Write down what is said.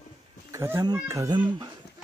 कदम कदम।